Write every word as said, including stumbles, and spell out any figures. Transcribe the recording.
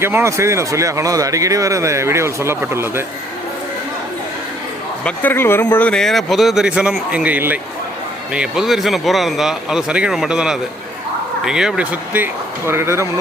முக்கியமான செய்தி நான் சொல்லியாகணும். அது அடிக்கடி வேறு இந்த வீடியோவில் சொல்லப்பட்டுள்ளது. பக்தர்கள் வரும்பொழுது நேராக பொது தரிசனம் இங்கே இல்லை. நீங்கள் பொது தரிசனம் போகிறா இருந்தால் அது சனிக்கிழமை மட்டும்தானே. அது எங்கேயோ இப்படி சுற்றி ஒரு கிட்டத்தட்ட.